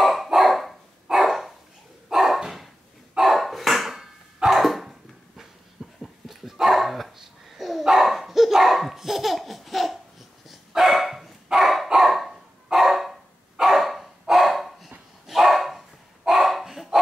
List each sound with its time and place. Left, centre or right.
0.0 s dog: centre
4.5 s cough: centre
5.8 s a sound: right
6.2 s dog: centre